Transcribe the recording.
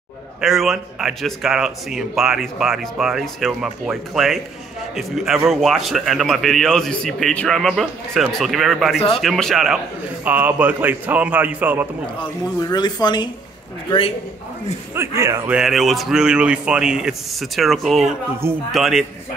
Hey everyone, I just got out seeing Bodies, Bodies, Bodies here with my boy Clay. If you ever watch the end of my videos, you see Patreon member, it's him. So give everybody, give him a shout out. But Clay, tell him how you felt about the movie. The movie was really funny. It was great. Yeah, man, it was really, really funny. It's satirical. Who done it?